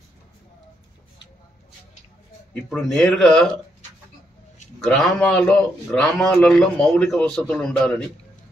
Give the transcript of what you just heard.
ఇప్పుడు నేరుగా గ్రామాలలో మౌలిక వసతులు ఉండాలని.